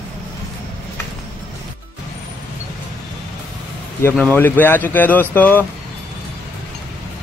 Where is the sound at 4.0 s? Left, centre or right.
Centre.